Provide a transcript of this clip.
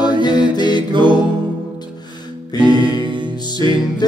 Jede Gnod bis in